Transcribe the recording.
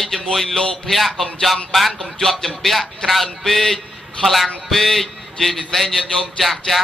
ជាមួយលោភៈ កុំចង់បាន កុំជាប់ចម្ពាក់ច្រើនពេក ខ្លាំងពេក ជាពិសេសញាតិញោមចាស់ចាស់។